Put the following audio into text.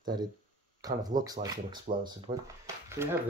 that it kind of looks like an explosive. But so you have